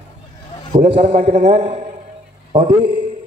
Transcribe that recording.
Kaulâ sareng panjhennengngan odi'